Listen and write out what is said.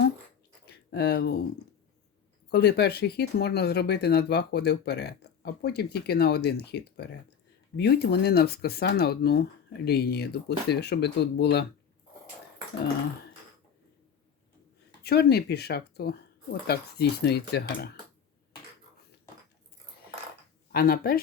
Коли перший хід можна зробити на два ходи вперед, а потім тільки на один хід вперед. Б'ють вони навскоса на одну лінію. Допустимо, якщо би тут була чорний пішак, то отак здійснюється гра. А на перший